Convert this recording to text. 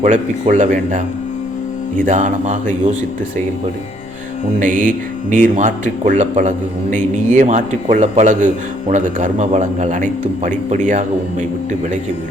குழப்பிக்கொள்ள வேண்டாம். நிதானமாக யோசித்து செயல்படு. உன்னை நீர் மாற்றிக்கொள்ள பழகு. உன்னை நீயே மாற்றிக்கொள்ள பழகு. உனது கர்ம பலங்கள் அனைத்தும் படிப்படியாக உம்மை விட்டு விலகிவிடும்.